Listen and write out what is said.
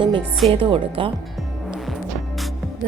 Mix ചെയ്ത് കൊടുക്കാം. ഇത്.